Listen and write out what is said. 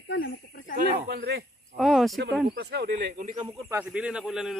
Ikaw na mo Andre. Oh, si Kon. Mukupras ka o dili? Kung di ka mukupras, ibili na ko ilan.